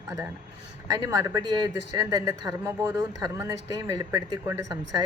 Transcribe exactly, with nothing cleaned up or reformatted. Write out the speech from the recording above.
അതാണ്. അതിന് മറുപടിയായി യുധിഷ്ഠിരൻ തന്റെ ധർമ്മബോധവും ധർമ്മനിഷ്ഠയും വെളിപ്പെടുത്തിക്കൊണ്ട് സംസാരിച്ചു.